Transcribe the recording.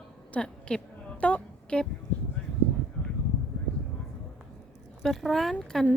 จะเก็บโต๊ะเก็บ ร้านกัน